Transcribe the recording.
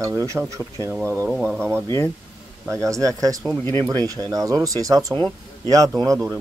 Камерошам чётко, бародаро, марҳамат, биен магазини акайспон бигирем, бирен шайна. 1300 сомон як дона дорем.